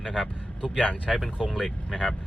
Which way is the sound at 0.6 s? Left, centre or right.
Right.